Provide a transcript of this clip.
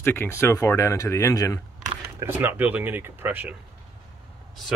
Sticking so far down into the engine that it's not building any compression.